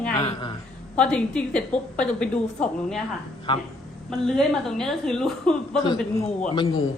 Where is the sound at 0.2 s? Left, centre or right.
Centre.